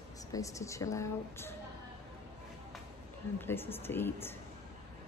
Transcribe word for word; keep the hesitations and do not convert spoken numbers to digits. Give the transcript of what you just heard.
Space to chill out and places to eat.